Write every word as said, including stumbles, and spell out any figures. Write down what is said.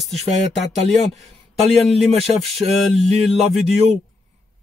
المستشفيات تاع الطليان. الطليان اللي ما شافش اللي la vidéo.